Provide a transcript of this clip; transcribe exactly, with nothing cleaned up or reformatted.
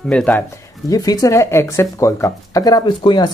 मिलता है। ये फीचर है एक्सेप्ट कॉल का। अगर आप इसको यहाँ से